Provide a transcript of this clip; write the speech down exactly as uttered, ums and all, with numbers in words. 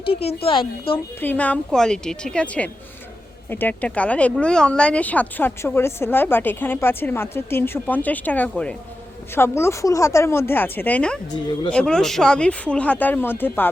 এটি কিন্তু একদম প্রিমিয়াম কোয়ালিটি, ঠিক আছে? এটা একটা কালার। এগুলোই অনলাইনে সাতশো আটশো করে সেল হয়, বাট এখানে পাচ্ছেন মাত্র তিনশো পঞ্চাশ টাকা করে। সবগুলো ফুল হাতার মধ্যে আছে, তাই না? জি, এগুলো এগুলো সবই ফুল হাতার মধ্যে পাবেন।